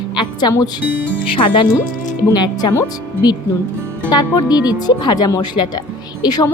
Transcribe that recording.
1 চামচ সাদা নুন এবং 1 চামচ বিট নুন। তারপর দিয়ে দিচ্ছি ভাজা মশলাটা। এই।